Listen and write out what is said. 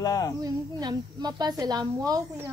La. Wi, kounya m ap pase la m wè w kounya.